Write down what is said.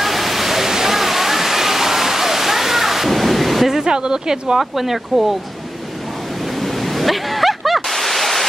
This is how little kids walk when they're cold.